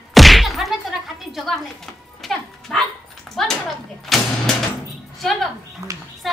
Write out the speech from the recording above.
घर में तोरा खातिर जगह नहीं है। चल भाग, बंद कर दे। चल बाबू।